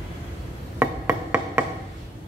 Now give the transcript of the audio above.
(no speech)